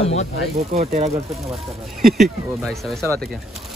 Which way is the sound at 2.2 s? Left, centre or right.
Centre.